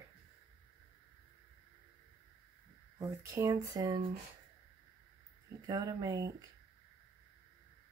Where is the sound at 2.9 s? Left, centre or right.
Centre.